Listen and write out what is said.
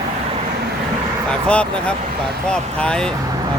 ฝาครอบนะครับ ฝาครอบท้ายฝา